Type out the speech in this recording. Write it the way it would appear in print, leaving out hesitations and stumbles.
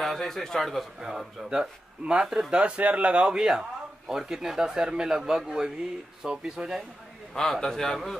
यहाँ से इसे स्टार्ट कर सकते हैं आराम से। मात्र 10,000 लगाओ भैया, और कितने 10,000 में लगभग वो भी 100 पीस हो जाएंगे। हाँ, 10,000 में।